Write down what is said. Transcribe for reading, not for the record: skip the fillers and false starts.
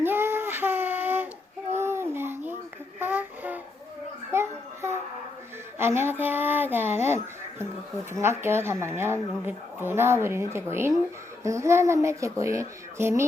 야하 안녕하세요. 저는 중학교 3학년 누나 우리는 최고인 흔한 남매 최고인 재미.